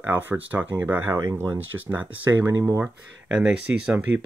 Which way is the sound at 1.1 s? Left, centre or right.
Right.